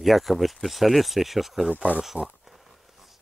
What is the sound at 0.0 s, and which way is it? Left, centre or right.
Speech, centre.